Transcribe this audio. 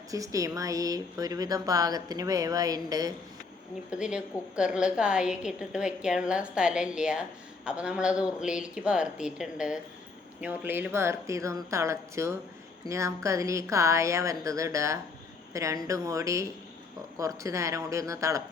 സ്റ്റീമായി ഇപ്പോൾ ഒരുവിധം പാകത്തിന് വേവായിട്ടുണ്ട്. ഇനിയിപ്പോൾ ഇതിൽ കുക്കറിൽ കായൊക്കെ ഇട്ടിട്ട് വെക്കാനുള്ള സ്ഥലമില്ല. അപ്പോൾ നമ്മളത് ഉരുളിയിലേക്ക് പകർത്തിയിട്ടുണ്ട്. ഇനി ഉരുളിയിൽ പകർത്തി ഇതൊന്ന് തിളച്ചു. ഇനി നമുക്കതിൽ ഈ കായ വെന്തത് ഇടുക. രണ്ടും കൂടി കുറച്ച് നേരം കൂടി ഒന്ന് തിളപ്പിക്കുക.